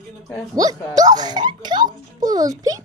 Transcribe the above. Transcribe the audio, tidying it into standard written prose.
What the heck? Those people.